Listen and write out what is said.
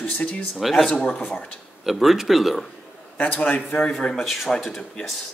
Two cities. Amazing. As a work of art. A bridge builder. That's what I very, very much try to do, yes.